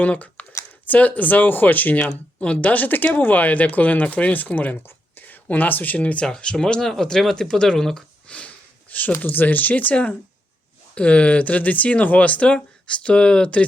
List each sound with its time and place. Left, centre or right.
0.0 s speech: left
2.0 s speech: left
6.2 s speech: centre
8.3 s sniff: left
9.2 s speech: left
12.5 s speech: centre